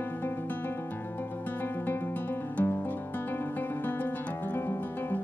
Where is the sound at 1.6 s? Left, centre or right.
Left.